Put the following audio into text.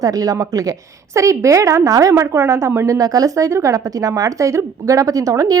ಇರಲಿಲ್ಲ ಮಕ್ಕಳಿಗೆ. ಸರಿ ಬೇಡ, ನಾವೇ ಮಾಡ್ಕೊಳ್ಳೋಣ ಅಂತ ಮಣ್ಣನ್ನು ಕಲಿಸ್ತಾ ಇದ್ರು, ಗಣಪತಿನ ಮಾಡ್ತಾ ಇದ್ರು. ಗಣಪತಿನ ತೊಗೊಂಡು ನೀರು.